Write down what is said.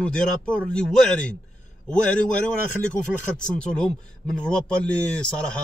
Des rappeurs اللي واعرين واعرين واعرين، وأنا نخليكم في الآخر تصنتوا لهم من الروابا اللي صراحة.